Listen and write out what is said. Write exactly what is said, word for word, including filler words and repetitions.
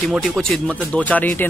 मोटी कुछ मतलब दो चार ईंटें।